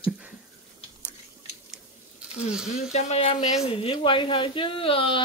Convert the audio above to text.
Cameraman thì chỉ quay thôi chứ.